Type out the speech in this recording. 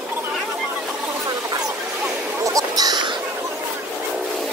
Maliit.